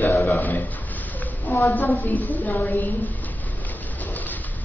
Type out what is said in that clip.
That about me. Oh, don't be silly.